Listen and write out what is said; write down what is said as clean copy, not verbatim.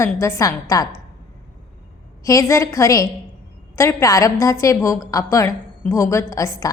संत सांगतात. हे जर खरे तर प्रारब्धाचे भोग आपण भोगत असता.